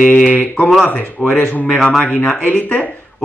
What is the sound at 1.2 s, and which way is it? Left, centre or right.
Speech, left.